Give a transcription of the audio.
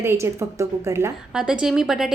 द्यायचे आहेत फक्त कुकरला. आता जे मी बटाटे